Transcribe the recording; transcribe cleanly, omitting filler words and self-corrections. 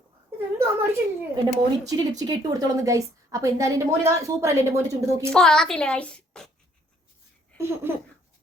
ഇതെന്തോ മടിച്ചില്ലേ? എന്റെ മോൻ ഇച്ചിരി ലിപ്സ്റ്റിക് ഇട്ട് കൊടുത്തോളൂ ഗൈസ്. അപ്പൊ എന്തായാലും എന്റെ മോൻ ഇതാ സൂപ്പർ അല്ലേ? എന്റെ മോന്റെ ചുണ്ട് നോക്കി. കൊള്ളത്തില്ല ഗൈസ്.